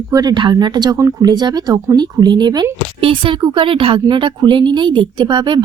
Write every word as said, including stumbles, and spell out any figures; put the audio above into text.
কুকারের ঢাকনাটা যখন খুলে যাবে তখনই খুলে নেবেন। প্রেসার কুকারের ঢাকনাটা খুলে নিলেই দেখতে পাবে।